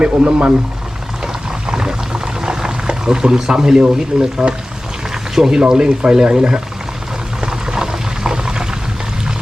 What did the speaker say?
ไม่อมน้ำมัน นะฮะ เราคนซ้ำให้เร็วนิดนึงนะครับ ช่วงที่เราเร่งไฟแรงนี่นะฮะ